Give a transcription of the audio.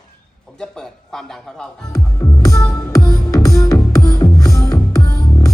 ผมจะเปิดความดังเท่าๆกันครับ